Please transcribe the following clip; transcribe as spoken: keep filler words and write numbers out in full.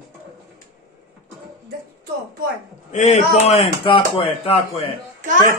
Da, to, poen. E, poen, tako je, tako je. Kako?